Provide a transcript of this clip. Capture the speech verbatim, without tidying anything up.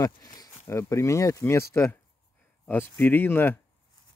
Применять вместо аспирина.